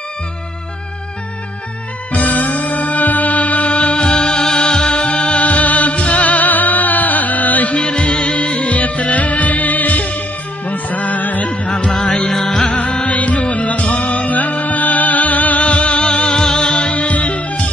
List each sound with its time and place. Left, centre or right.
2.1 s music: left
4.0 s music: centre; by 7.8 s left
7.8 s music: left
12.3 s music: centre
12.7 s music: left
16.9 s music: left